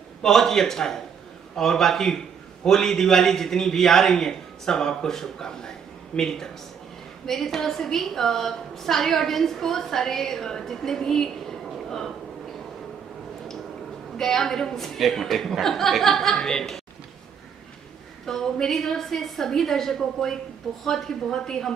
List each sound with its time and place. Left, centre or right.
0.2 s a woman's voice: centre
14.1 s a woman's voice: centre
16.3 s a woman's voice: centre
18.2 s a woman's voice: centre